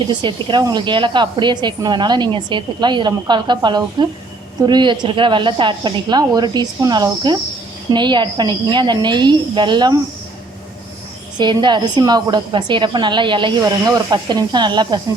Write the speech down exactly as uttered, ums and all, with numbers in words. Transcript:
சேர்த்துக்கிறேன். உங்களுக்கு ஏலக்காய் அப்படியே சேர்க்கணும் வேணாலும் நீங்கள் சேர்த்துக்கலாம். இதில் முக்கால் கப் அளவுக்கு துருவி வச்சுருக்கிற வெல்லத்தை ஆட் பண்ணிக்கலாம். ஒரு டீஸ்பூன் அளவுக்கு நெய் ஆட் பண்ணிக்கிங்க. அந்த நெய் வெல்லம் சேர்ந்து அரிசி மாவு கூட பிசைகிறப்ப நல்லா இலகி வருங்க. ஒரு பத்து நிமிஷம் நல்லா பிசைஞ்சு.